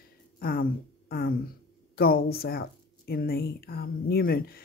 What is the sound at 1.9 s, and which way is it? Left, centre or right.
Speech, left.